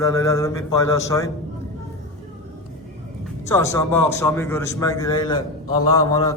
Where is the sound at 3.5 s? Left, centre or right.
Centre.